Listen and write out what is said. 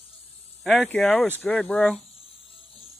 Heck yeah, that was good, bro.